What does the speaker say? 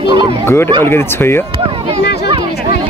Good, अलिकति छोइयो।